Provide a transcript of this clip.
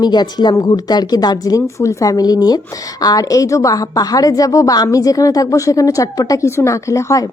আমি গেছিলাম ঘুরতে আর কি দার্জিলিং ফুল ফ্যামিলি নিয়ে। আর এই তো পাহাড়ে যাব বা আমি যেখানে থাকবো সেখানে চটপটা কিছু না খেলে হয়।